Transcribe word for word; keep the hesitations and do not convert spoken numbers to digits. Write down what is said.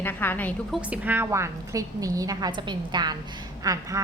นะคะในทุกๆ สิบห้า วันคลิปนี้นะคะจะเป็นการอ่านไพ่